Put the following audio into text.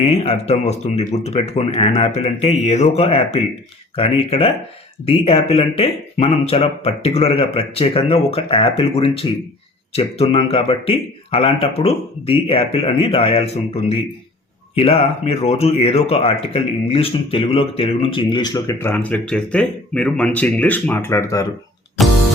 అర్థం వస్తుంది. గుర్తుపెట్టుకుని, యాన్ యాపిల్ అంటే ఏదో ఒక యాపిల్. కానీ ఇక్కడ the Apple అంటే మనం చాలా పర్టికులర్గా, ప్రత్యేకంగా ఒక యాపిల్ గురించి చెప్తున్నాం కాబట్టి అలాంటప్పుడు the Apple అని రాయాల్సి ఉంటుంది. ఇలా మీరు రోజు ఏదో ఒక ఆర్టికల్ ఇంగ్లీష్ నుంచి తెలుగులోకి, తెలుగు నుంచి ఇంగ్లీష్లోకి ట్రాన్స్లేట్ చేస్తే మీరు మంచి ఇంగ్లీష్ మాట్లాడతారు.